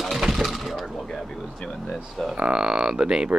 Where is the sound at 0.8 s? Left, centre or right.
Centre.